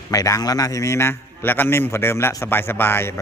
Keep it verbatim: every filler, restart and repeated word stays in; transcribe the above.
ไม่ดังแล้วนะทีนี้นะ แล้วก็นิ่มกว่าเดิมแล้วสบายๆ